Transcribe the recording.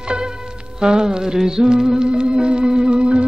आरज़ू।